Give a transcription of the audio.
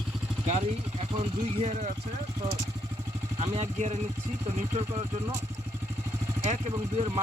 গাড়ি এখন দুই গিয়ারে আছে, তো আমি এক গিয়ারে নিচ্ছি। তো নিউট্রাল করার জন্য 1 এবং 2-এর।